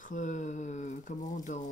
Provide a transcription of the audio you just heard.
Comment dans.